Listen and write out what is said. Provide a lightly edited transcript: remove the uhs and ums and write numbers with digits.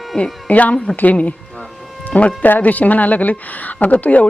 या म्हटली मी. मग त्या दिवशी म्हणायला लागली, अगं तू एवढी.